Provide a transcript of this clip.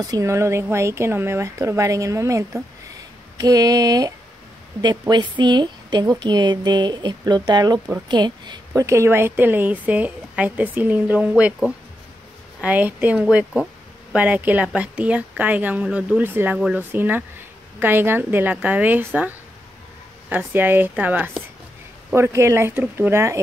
Si no, lo dejo ahí, que no me va a estorbar en el momento. Que después sí tengo que de explotarlo. ¿Por qué? Porque yo a este le hice, a este cilindro un hueco, a este un hueco, para que las pastillas caigan, los dulces, la golosina caigan de la cabeza hacia esta base, porque la estructura.